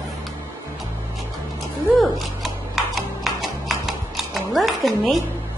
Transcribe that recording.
Look, Olaf can make